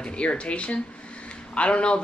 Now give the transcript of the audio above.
An irritation. I don't know.